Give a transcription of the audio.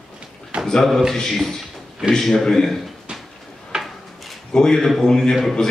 За 26. Рішення прийнято. У кого є доповнення, пропозиції?